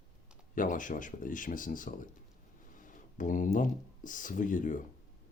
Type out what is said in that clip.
Yavaş yavaş böyle içmesini sağlayın. Burnundan sıvı geliyor.